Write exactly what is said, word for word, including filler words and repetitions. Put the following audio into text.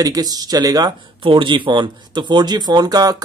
तरीके से चलेगा four G phone. तो four G phone का।